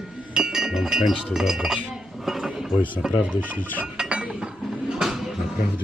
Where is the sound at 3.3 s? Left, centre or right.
Right.